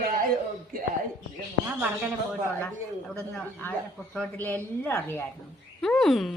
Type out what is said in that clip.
ഞാൻ വർക്കല പോയിട്ടുള്ള അവിടുന്ന് ആ പുസ്തകത്തിലെല്ലാം അറിയാമായിരുന്നു.